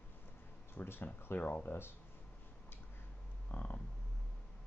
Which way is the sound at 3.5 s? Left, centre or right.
Left.